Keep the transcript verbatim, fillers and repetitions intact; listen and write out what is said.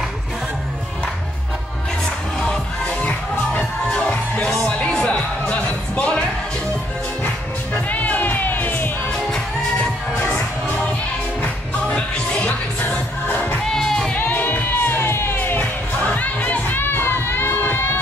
Смелова Лиза на танцполе. Nice, nice.